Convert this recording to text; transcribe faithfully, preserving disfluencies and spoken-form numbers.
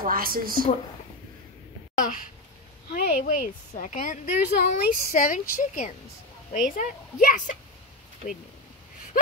Glasses. Uh, hey, wait a second. There's only seven chickens. Wait, is that? Yes! Wait a minute.